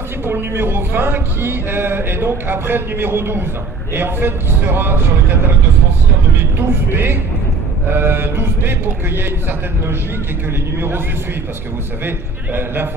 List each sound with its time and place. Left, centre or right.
0.2 s a man's voice: right
6.9 s a man's voice: right